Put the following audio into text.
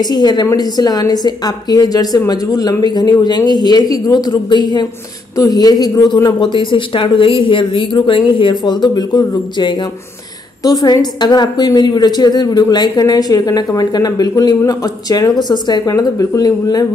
ऐसी hair remedy जिसे लगाने से आपके हेयर जड़ से मजबूत, लंबे, घने हो जाएंगे। हेयर की ग्रोथ रुक गई है तो हेयर की ग्रोथ होना बहुत तेजी से स्टार्ट हो जाएगी, हेयर रीग्रो करेंगे, हेयर फॉल तो बिल्कुल रुक जाएगा। तो फ्रेंड्स, अगर आपको ये मेरी वीडियो अच्छी लगती है तो वीडियो को लाइक करना है, शेयर करना, कमेंट करना बिल्कुल नहीं भूलना और चैनल को सब्सक्राइब करना तो बिल्कुल नहीं भूलना है।